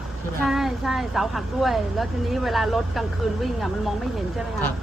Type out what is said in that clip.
ใช่ไหม ใช่ใช่เสาหักด้วย แล้วทีนี้เวลารถกลางคืนวิ่งอ่ะมันมองไม่เห็นใช่ไหมคะ ครับ